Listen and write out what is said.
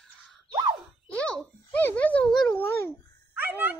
Ew. Hey, there's a little line. I'm not.